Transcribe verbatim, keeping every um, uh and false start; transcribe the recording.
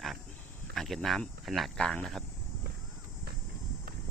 อ่างเก็บน้ำขนาดกลางนะครับ